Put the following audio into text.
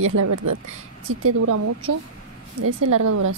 La verdad, sí te dura mucho, es de larga duración.